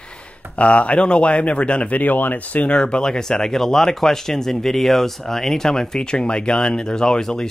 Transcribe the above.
I don't know why I've never done a video on it sooner, but like I said, I get a lot of questions in videos. Anytime I'm featuring my gun, there's always at least